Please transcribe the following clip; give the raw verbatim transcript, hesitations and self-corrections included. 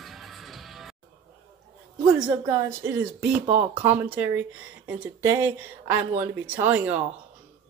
What is up, guys? It is B-Ball Commentary, and today I'm going to be telling y'all.